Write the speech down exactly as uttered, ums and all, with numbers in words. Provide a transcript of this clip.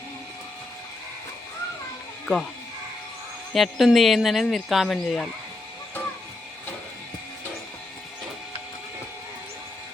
ఎట్టుంది ఏందనేది మీరు కామెంట్ చేయాలి.